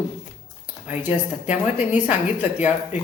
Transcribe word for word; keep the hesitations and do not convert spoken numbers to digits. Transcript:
पाहिजे असतात. त्यामुळे त्यांनी सांगितलं त्या.